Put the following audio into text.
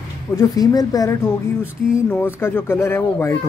और जो female parrot होगी उसकी नोज़ का जो कलर है वो वाइट।